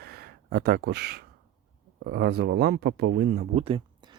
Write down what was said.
А також газова лампа повинна бути.